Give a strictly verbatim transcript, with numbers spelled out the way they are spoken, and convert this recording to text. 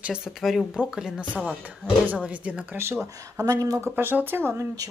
Сейчас отварю брокколи на салат. Резала везде, накрошила. Она немного пожелтела, но ничего.